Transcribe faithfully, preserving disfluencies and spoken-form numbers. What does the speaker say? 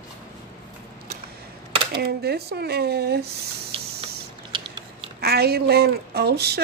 And this one is Island Ocean.